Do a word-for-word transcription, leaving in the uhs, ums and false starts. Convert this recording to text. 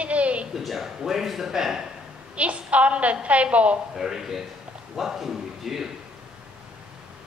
It is. Good job. Where is the pen? It's on the table. Very good. What can you do?